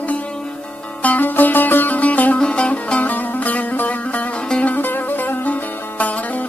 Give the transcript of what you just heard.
(no speech)